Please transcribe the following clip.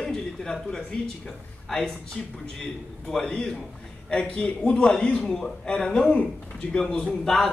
Literatura crítica a esse tipo de dualismo é que o dualismo era não, digamos, um dado.